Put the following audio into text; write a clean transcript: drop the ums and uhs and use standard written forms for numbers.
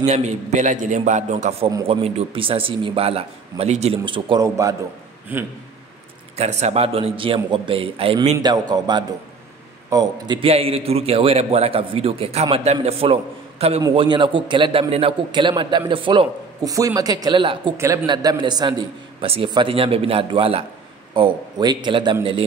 Ɲame bɛɛ lajɛlen b'a dɔn k'a fɔ mɔgɔ min don, puissance min b'a la, Mali jelimusokɔrɔw b'a dɔn, karisa b'a dɔn ni diɲɛ mɔgɔ bɛɛ ye, a ye min da o kan o b'a dɔn. Ɔ depuis a ye retour kɛ, o yɛrɛ bɔra ka vidéo kɛ k'a ma daminɛ fɔlɔ, k'a bɛ mɔgɔw ɲɛna ko kɛlɛ daminɛna, ko kɛlɛ ma daminɛ fɔlɔ, ko foyi ma kɛ kɛlɛ la, ko kɛlɛ bɛna daminɛ san de, parce que Fati Ɲame bɛna don a la. Ɔ o ye kɛlɛ daminɛlen.